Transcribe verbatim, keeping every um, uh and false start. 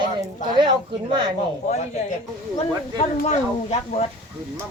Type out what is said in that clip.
ก็เลยเอาขึ้นมานี่ มันมันมาหูยักเบิด ขึ้นมา